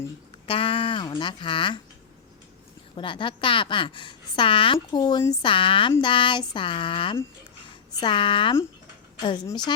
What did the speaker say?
9 นะคะ คุณเท่ากับอ่ะ3คูณ3ได้3 3 เออไม่ใช่